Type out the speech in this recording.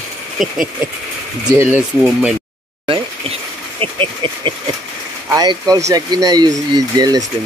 Jealous woman, right? I call Shakina, you jealous them.